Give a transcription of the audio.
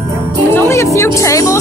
There's only a few tables.